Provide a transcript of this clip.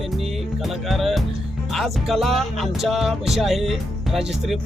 त्यांनी कलाकार, आज कला आमच्या आहे राज्यस्तरीय.